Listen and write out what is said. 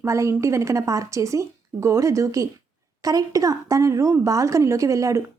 వాళ్ళ ఇంటి వెనుకన పార్క్ చేసి గోడ దూకి కరెక్ట్గా తన రూమ్ బాల్కనీలోకి వెళ్ళాడు.